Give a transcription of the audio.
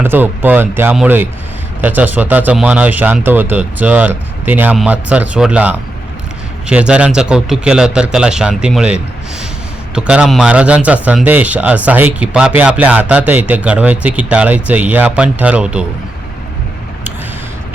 भांडतो, पण त्यामुळे त्याचं स्वतःचं मन शांत होतं. जर त्याने हा मत्सर सोडला, शेजाऱ्यांचं कौतुक केलं, तर त्याला शांती मिळेल. तुकाराम महाराजांचा संदेश असा आहे की पाप हे आपल्या हातात आहे, ते घडवायचं की टाळायचं हे आपण ठरवतो.